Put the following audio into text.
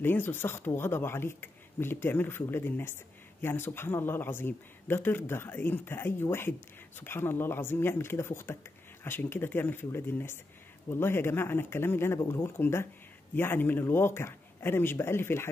لا ينزل سخطه وغضبه عليك من اللي بتعمله في ولاد الناس. يعني سبحان الله العظيم، ده ترضى انت اي واحد سبحان الله العظيم يعمل كده في أختك عشان كده تعمل في ولاد الناس؟ والله يا جماعة أنا الكلام اللي أنا بقوله لكم ده يعني من الواقع، أنا مش بألف الحاجات.